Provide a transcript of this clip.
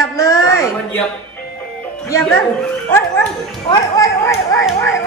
บเลย มันเหยียบ เหยียบเลย โอ๊ย โอ๊ย โอ๊ย โอ๊ย โอ๊ย โอ๊ย โอ๊ย